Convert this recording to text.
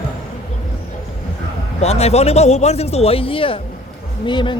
ฟ้องไงฟ้องนึกว่าโอ้โหบอลซึ่งสวยไอ้เหี้ย นี่แม่ง